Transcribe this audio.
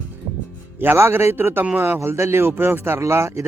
ಯಾವಾಗ ರೈತರು ತಮ್ಮ ಹೊಲದಲ್ಲಿ ಉಪಯೋಗಿಸ್ತಾರಲ್ಲ.